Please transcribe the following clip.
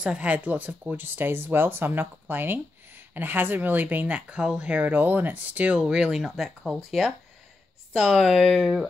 I've had lots of gorgeous days as well, so I'm not complaining. And it hasn't really been that cold here at all, and it's still really not that cold here. So